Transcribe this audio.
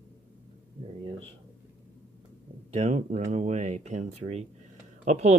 There he is. Don't run away, pin 3. I'll pull him.